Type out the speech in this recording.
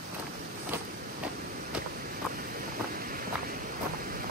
(no speech)